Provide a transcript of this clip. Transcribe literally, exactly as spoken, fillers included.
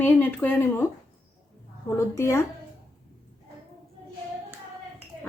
Marinate করে নেব হলুদ দিয়া।